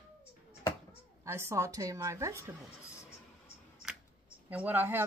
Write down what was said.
I saute my vegetables. And what I have